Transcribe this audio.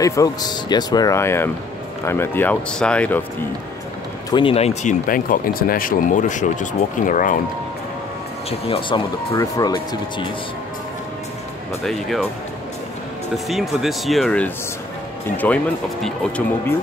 Hey folks, guess where I am? I'm at the outside of the 2019 Bangkok International Motorshow, just walking around, checking out some of the peripheral activities. But there you go. The theme for this year is enjoyment of the automobile.